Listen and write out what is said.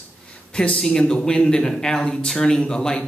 Pissing in the wind in an alley, turning the light.